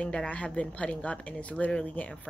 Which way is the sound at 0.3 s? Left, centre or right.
Left.